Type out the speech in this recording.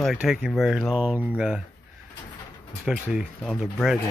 Not taking very long, especially on the bread.